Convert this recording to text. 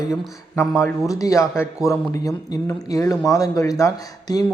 நம்மால் உறுதியாக கூற முடியும். இன்னும் 7 மாதங்கள் தான்.